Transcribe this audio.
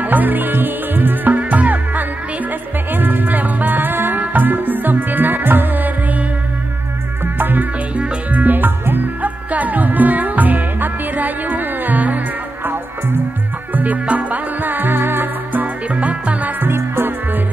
Euri Antris SPN Lembang sok dina euri. Kaduhung abdi rayungan di papanas, di papanas di.